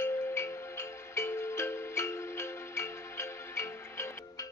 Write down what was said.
(no speech)